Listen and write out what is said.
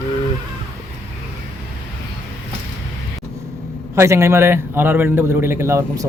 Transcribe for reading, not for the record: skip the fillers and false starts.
Hi ചങ്ങായിമാരെ, RR വേൾഡിന്റെ പുതിയ എല്ലാവർക്കും.